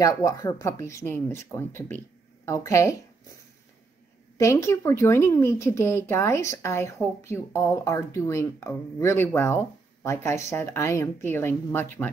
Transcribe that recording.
Out what her puppy's name is going to be. Okay? Thank you for joining me today, guys. I hope you all are doing really well. Like I said, I am feeling much, much